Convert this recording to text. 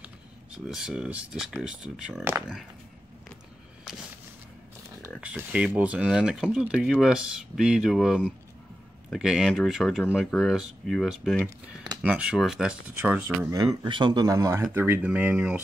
So this goes to the charger. Your extra cables, and then it comes with the USB to like an Android charger, micro USB. I'm not sure if that's to charge the remote or something. I don't know. I have to read the manual.